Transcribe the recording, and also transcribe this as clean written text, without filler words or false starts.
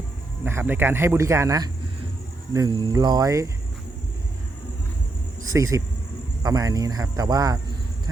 นะครับ ในการให้บริการนะ 140 ประมาณนี้นะครับ แต่ว่า